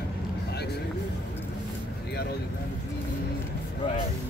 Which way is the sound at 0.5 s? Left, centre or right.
Left.